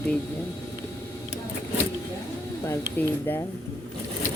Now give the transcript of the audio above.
Video. Partida.